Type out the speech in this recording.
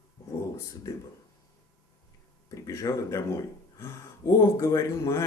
Волосы дыбом. Прибежала домой. Ох, говорю,